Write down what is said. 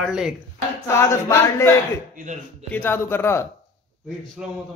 ले कागज बाहर ले के जादू कर रहा।